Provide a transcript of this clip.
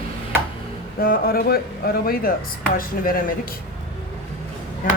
Daha arabayı da siparişini veremedik.